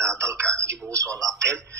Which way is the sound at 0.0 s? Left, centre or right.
Right.